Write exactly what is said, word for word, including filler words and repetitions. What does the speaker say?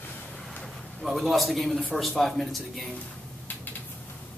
Well, we lost the game in the first five minutes of the game.